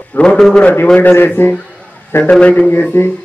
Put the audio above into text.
Road కూడా divider వేసి centre lighting చేసి.